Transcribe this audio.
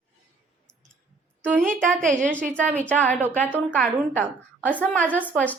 तूही त्या तेजश्रीचा विचार डोक्यातून काढून टाक, असं माझं स्पष्ट.